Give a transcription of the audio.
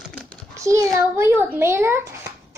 พี่เราก็หยุดไหมล่ะ